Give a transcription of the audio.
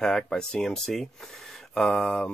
Pack by CMC.